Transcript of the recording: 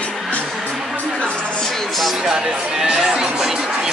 さすがですね、本当に。